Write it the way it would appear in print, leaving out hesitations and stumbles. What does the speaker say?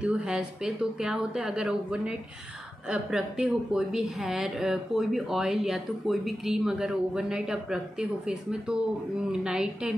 हूँ हेयर्स पे। तो क्या होता है, अगर ओवरनाइट आप रखते हो कोई भी हेयर, कोई भी ऑयल या तो कोई भी क्रीम अगर ओवरनाइट आप रखते हो फेस में, तो नाइट टाइम।